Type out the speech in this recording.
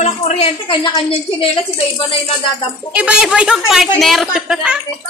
Walang kuryente, kanya-kanyang tsinelas, iba-iba na yung nadadampo. Iba-iba yung partner.